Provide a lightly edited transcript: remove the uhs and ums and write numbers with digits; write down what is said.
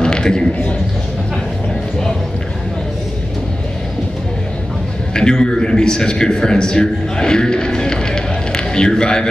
Thank you. I knew we were going to be such good friends. You're vibing.